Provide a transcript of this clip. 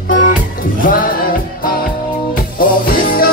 Være her. Og vi skal.